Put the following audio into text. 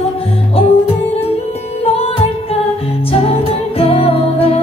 오늘은 뭐할까 전화를 걸어.